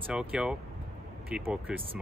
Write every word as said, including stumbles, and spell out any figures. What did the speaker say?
Tokyo, people could smoke.